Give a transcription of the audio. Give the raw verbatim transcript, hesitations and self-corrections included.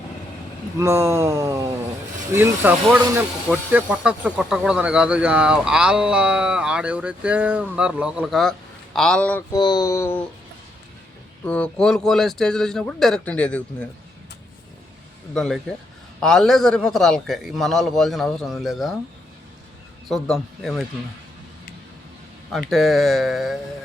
వీళ్ళు సపోర్ట్ నేను కొడితే కొట్టచ్చు, కొట్టకూడదని కాదు. వాళ్ళ ఆడ ఎవరైతే ఉన్నారో లోకల్గా వాళ్ళకు కోలుకోలేని స్టేజ్లో వచ్చినప్పుడు డైరెక్ట్ ఇండియా దిగుతుంది యుద్ధంలోకి. వాళ్ళే సరిపోతారు వాళ్ళకి, ఈ మన వాళ్ళు పోవాల్సిన అవసరం లేదా. చూద్దాం ఏమవుతుందో. అంటే.